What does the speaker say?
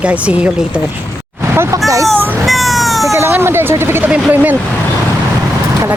Guys, see you later. Palpak, guys. Oh no! Kaya kailangan man din certificate of employment.